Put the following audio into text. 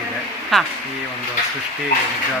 ಈ ಒಂದು ಸೃಷ್ಟಿ ನಿಜ.